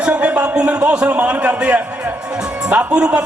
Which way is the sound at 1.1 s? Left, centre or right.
Right.